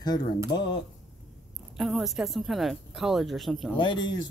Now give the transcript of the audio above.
Cutter and Buck. I don't know, it's got some kind of college or something on it. Ladies.